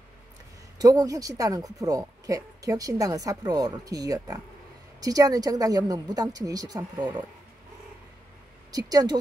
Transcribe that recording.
조국 혁신당은 9%, 개혁신당은 4%로 뒤이었다. 지지하는 정당이 없는 무당층 23%로 직전.